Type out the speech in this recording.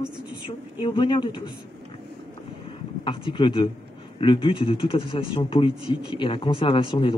Constitution et au bonheur de tous. Article 2. Le but de toute association politique est la conservation des